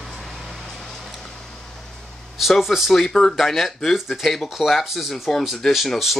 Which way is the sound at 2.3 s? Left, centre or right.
Centre.